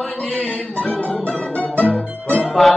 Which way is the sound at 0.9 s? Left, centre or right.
Left.